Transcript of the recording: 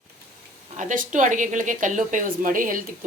ಆದಷ್ಟು ಅಡುಗೆಗಳಿಗೆ ಕಲ್ಲುಪ್ಪೆ ಯೂಸ್ ಮಾಡಿ, ಹೆಲ್ತಿಗೆ.